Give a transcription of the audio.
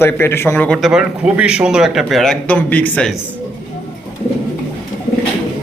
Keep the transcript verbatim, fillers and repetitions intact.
এই পেয়ারটি সংগ্রহ করতে পারেন। খুবই সুন্দর একটা পেয়ার, একদম বিগ সাইজ।